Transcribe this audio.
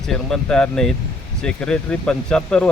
Chairman तयार नाहीत, secretary 75.